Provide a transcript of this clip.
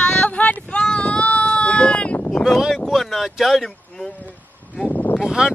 I have had fun. Umewahi kuwa na ajali.